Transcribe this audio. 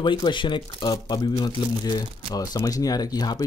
वही क्वेश्चन एक अभी भी मतलब मुझे समझ नहीं आ रहा कि यहाँ पे।